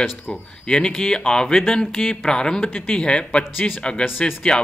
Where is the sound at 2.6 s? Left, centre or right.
Left.